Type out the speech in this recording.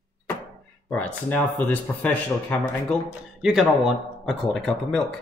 Alright, so now for this professional camera angle, you're gonna want a quarter cup of milk.